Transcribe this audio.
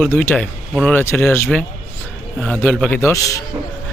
2টায় পুনরায় ছেড়ে আসবে দোয়েল পাখি 10।